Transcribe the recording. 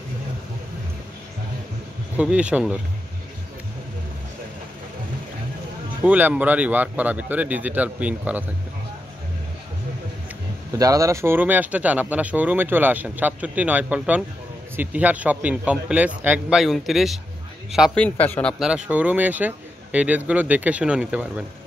খুবই সুন্দর, ফুল embroidery work করা, ভিতরে ডিজিটাল প্রিন্ট করা থাকবে। তো যারা যারা শোরুমে আসতে চান আপনারা শোরুমে চলে আসেন, 67 Naya Paltan City Heart shopping complex 1/29 Shafin fashion. আপনারা শোরুমে এসে এই ড্রেসগুলো দেখে শুনে নিতে পারবেন।